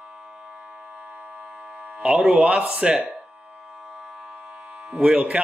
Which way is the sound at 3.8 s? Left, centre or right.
Centre.